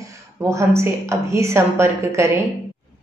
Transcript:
वो हमसे अभी संपर्क करें।